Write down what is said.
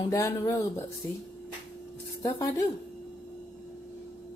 Down the road, but see, stuff I do.